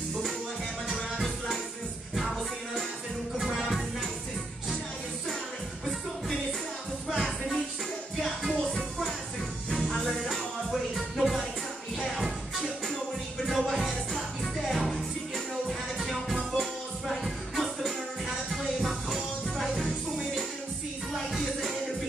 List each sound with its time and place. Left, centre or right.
2.1 s music: centre
7.1 s music: centre
8.2 s music: centre
11.1 s music: centre
13.5 s music: centre
17.2 s music: centre
21.1 s music: centre